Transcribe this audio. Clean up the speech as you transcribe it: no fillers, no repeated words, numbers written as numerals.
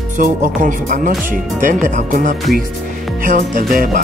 So Okomfo Anokye, then the Agona priest, held a durbar.